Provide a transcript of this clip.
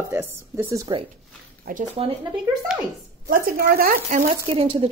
This is great. I just want it in a bigger size. Let's ignore that and let's get into the